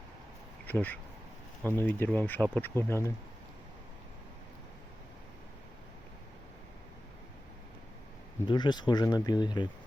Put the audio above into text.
Що ж, ану відірвемо шапочку, глянемо. Дуже схоже на білий гриб.